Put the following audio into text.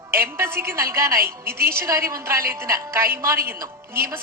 എംബസിക്ക് നൽകാനായി വിദേശകാര്യ മന്ത്രാലയത്തിന് കൈമാറിയെന്നും.